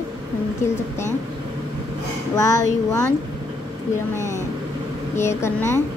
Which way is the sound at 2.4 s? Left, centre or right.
Centre.